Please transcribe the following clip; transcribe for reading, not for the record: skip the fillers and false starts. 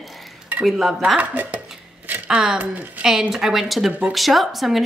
We love that. And I went to the bookshop, so I'm going to